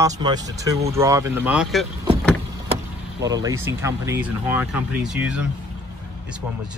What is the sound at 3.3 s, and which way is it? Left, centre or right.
Speech, centre.